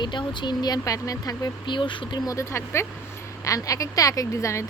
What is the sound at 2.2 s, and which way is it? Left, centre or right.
Speech, left.